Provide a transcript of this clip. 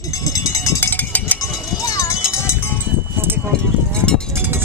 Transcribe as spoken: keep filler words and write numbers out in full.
I'll be going out there.